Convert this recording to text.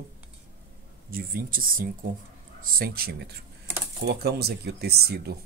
De 25 centímetros. Colocamos aqui o tecido.